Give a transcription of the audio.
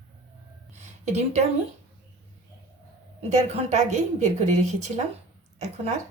এই ডিমটা আমি 1.5 ঘন্টা আগেই বের করে রেখেছিলাম, এখন আর